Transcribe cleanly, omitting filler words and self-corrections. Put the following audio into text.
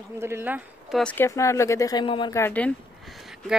আলহামদুলিল্লাহ। তো আজকে আপনারার লগে দেখাইমু আমার গার্ডেন।